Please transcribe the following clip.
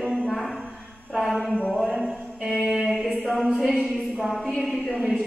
Lá para água ir embora. Questão dos registros, igual a pia aqui tem um registro.